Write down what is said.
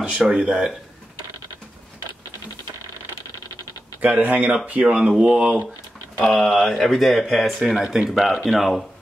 To show you that. Got it hanging up here on the wall. Every day I pass in, I think about, you know,